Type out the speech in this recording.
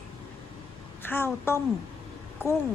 ข้าวต้ม กุ้ง